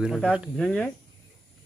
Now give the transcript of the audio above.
হঠাৎ ভেঙে।